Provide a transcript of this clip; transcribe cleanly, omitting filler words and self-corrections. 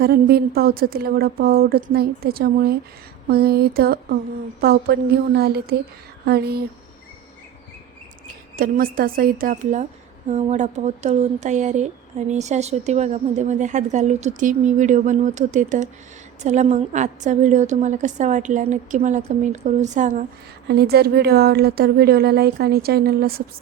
कारण बिन पावचं तिला वडापाव आवडत नाही, त्याच्यामुळे मग इथं पाव पण घेऊन आले ते. आणि तर मस्त असा इथं आपला वडापाव तळून तयार आहे. आणि शाश्वती बघा मध्ये मध्ये हात घालत होती, मी व्हिडिओ बनवत होते. तर चला मग आजचा व्हिडिओ तुम्हाला कसा वाटला नक्की मला कमेंट करून सांगा. आणि जर व्हिडिओ आवडला तर व्हिडिओला लाईक आणि चॅनलला सबस्क्राईब.